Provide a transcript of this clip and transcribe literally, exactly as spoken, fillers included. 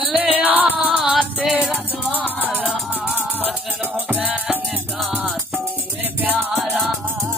लिया तेरा द्वारा, हसन हुसैन दा तू प्यारा।